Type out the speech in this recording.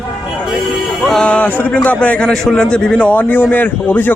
সুধীবৃন্দ, আপনারা এখানে শুনলেন যে বিভিন্ন অনিয়মের অভিযোগ।